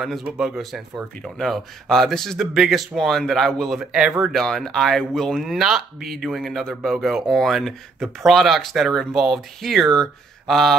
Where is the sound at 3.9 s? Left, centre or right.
Right.